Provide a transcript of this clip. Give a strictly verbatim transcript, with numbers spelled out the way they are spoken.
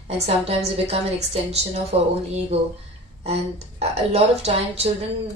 And sometimes we become an extension of our own ego. And a lot of time children.